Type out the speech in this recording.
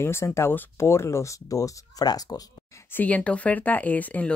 Centavos por los dos frascos. Siguiente oferta es en los